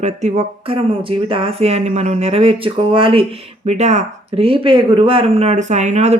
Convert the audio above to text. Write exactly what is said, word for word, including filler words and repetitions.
ప్రతి ఒక్కరము జీవిత ఆశయాన్ని మనం నెరవేర్చుకోవాలి. బిడ్డ, రేపే గురువారం నాడు సాయినాథుడు.